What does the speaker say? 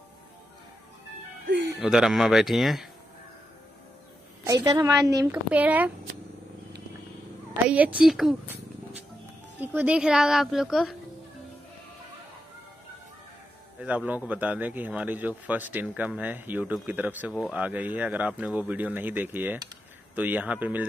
उधर अम्मा बैठी हैं। इधर हमारा नीम का पेड़ है और ये चीकू, चीकू देख रहा होगा आप लोग को। आप लोगों को बता दें कि हमारी जो फर्स्ट इनकम है यूट्यूब की तरफ से वो आ गई है। अगर आपने वो वीडियो नहीं देखी है तो यहाँ पे मिल।